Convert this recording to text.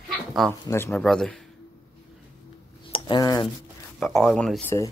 Oh, there's my brother. But all I wanted to say.